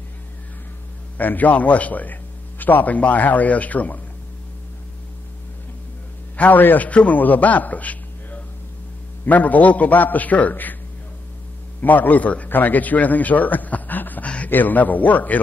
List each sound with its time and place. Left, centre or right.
1.1 s a man's voice: left
6.3 s a man's voice: left
11.8 s a man's voice: left